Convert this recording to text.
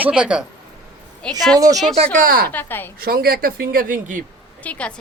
টাকা। এটা 1600 টাকা। টাকায়। সঙ্গে একটা finger ring gift. ঠিক আছে।